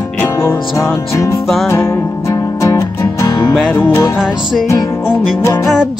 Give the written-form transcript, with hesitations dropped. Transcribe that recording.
It was hard to find. No matter what I say, only what I